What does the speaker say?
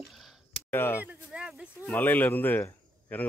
மலையிலேருந்து இறங்க.